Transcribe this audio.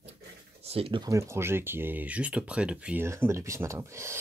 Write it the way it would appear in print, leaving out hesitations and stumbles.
C'est le premier projet qui est juste prêt depuis ce matin.